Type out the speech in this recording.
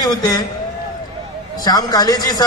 होते. श्याम कालेजी सर.